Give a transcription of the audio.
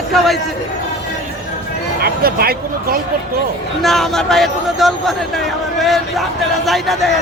খাওয়াইছে। আপনার ভাই কোনো দল করতো? না, আমার ভাই কোনো দল করে নাই। আমার ভাইয়ের আপনারা যাই না দেয়।